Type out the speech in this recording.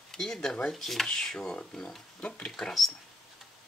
И давайте еще одну. Ну, прекрасно.